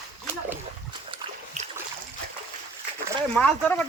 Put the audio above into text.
আরে মাছ ধরা।